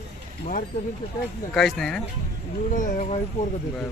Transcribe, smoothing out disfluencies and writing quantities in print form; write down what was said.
Mark Virk काहीच नाही. काहीच नाही ना? जुळलेलं आहे बाई, पोरगं देतो. बरं.